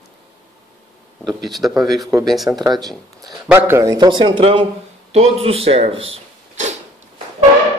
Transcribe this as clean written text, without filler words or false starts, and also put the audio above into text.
Do pitch dá pra ver que ficou bem centradinho. Bacana, então centramos todos os servos.